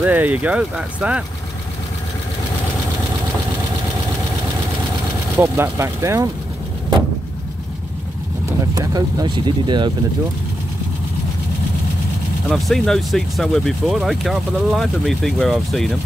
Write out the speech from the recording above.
There you go, that's that. Bob that back down. I don't know if Jack opened. No, she did. He did open the door. And I've seen those seats somewhere before, and I can't for the life of me think where I've seen them.